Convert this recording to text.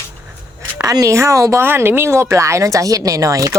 อันนี้เฮาบ่ทันได้มีงบหลายเนาะจ้ะ เฮ็ดน้อยๆก